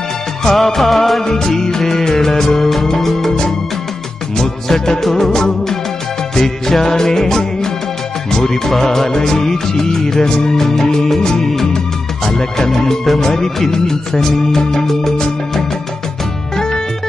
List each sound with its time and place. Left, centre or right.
0.4 s music of bollywood: centre
1.3 s music: centre